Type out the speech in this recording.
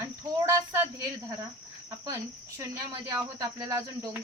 आणि थोडासा धीर धरा. आपण शून्यामध्ये आहोत, आपल्याला अजून डोंगर.